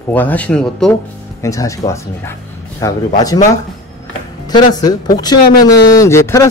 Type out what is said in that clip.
보관하시는 것도 괜찮으실 것 같습니다. 자, 그리고 마지막 테라스. 복층하면은 이제 테라스.